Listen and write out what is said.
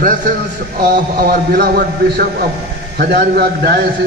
Presence of our beloved Bishop of Hazaribagh Diocese,